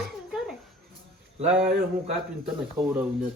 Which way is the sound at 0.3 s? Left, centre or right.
Centre.